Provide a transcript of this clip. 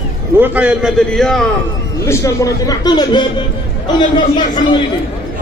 الوقاية المدنية، اللجنة المنظمة، أعطونا الباب، أعطونا الباب، الله يرحم الوالدين.